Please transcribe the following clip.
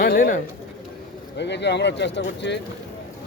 হয়ে গেছে, আমরা চেষ্টা করছি।